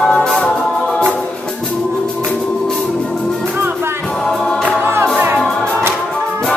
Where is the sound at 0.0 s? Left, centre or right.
Centre.